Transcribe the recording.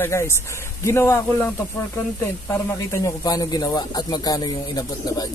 Guys, ginawa ko lang to for content para makita nyo kung paano ginawa at magkano yung inabot na budget.